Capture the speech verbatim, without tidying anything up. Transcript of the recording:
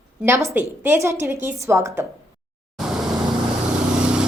నమస్తే, తేజ టీవీకి స్వాగతం.